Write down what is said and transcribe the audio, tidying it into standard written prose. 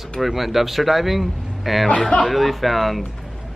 We went dumpster diving and we literally found